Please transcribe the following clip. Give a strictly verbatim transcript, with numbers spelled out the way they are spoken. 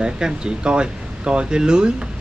Để các anh chị coi coi cái lưới.